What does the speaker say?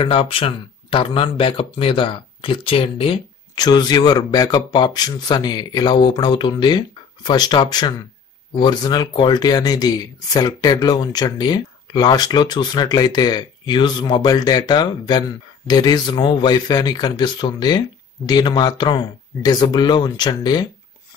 Option turn on backup మీద click చేయండి. Choose your backup options అని ఇలా ఓపెన్ అవుతుంది. First option original quality అనేది సెలెక్టెడ్లో ఉంచండి. లాస్ట్లో చూసినట్లయితే use mobile data when there is no WiFi అని కనిపిస్తుంది. దీన్ని మాత్రం డిజబుల్లో ఉంచండి.